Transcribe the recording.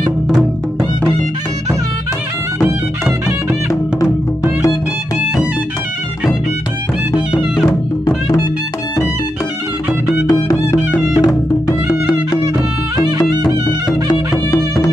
(no speech)